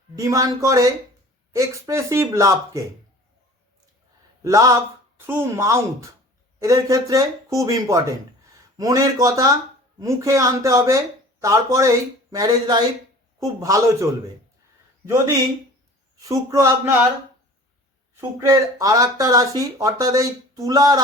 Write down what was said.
Demand করে expressive লাভকে। লাভ through mouth এদের ক্ষেত্রে খুব ইম্পর্টেন্ট। মনের কথা মুখে আনতে হবে, তারপরেই ম্যারেজ লাইফ খুব ভালো চলবে। যদি শুক্র আপনার শুক্রের আর একটা রাশি অর্থাৎ এই তুলা।